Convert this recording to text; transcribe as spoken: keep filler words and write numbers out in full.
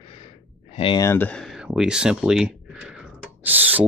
And we simply slip.